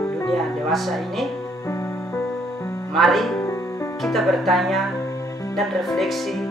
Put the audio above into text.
Dunia dewasa ini, mari kita bertanya dan refleksi.